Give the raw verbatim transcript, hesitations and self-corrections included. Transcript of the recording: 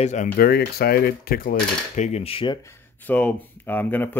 I'm very excited. Tickle is a pig and shit. So I'm gonna put